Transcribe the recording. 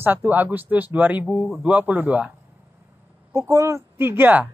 1 Agustus 2022. Pukul 3.